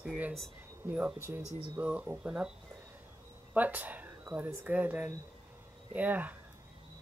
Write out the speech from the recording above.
Experience, new opportunities will open up. But God is good, and yeah.